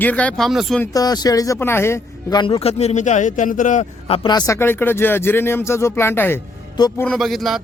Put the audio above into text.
गिर गाय form नसून इथं शेळीचं पण आहे, गांडूळ खत निर्मिती आहे. त्यानंतर आपण आज सकाळी इकडे जिरेनियमचा जो प्लांट आहे तो पूर्ण बघितला.